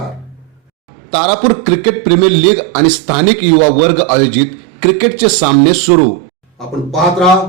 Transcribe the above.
Tarapur cricket premier league आणि स्थानिक युवा वर्ग आयोजित क्रिकेटचे सामने सुरू. आपण पाहत राहा.